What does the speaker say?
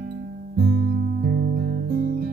(no speech)